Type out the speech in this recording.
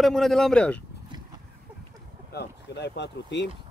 Mână de la ambreiaj. Da, când ai patru timpi.